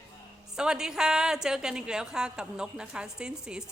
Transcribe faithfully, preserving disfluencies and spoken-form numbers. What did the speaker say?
สวัสดีค่ะ เจอกันอีกแล้วค่ะกับนกนะคะ สิ้นสี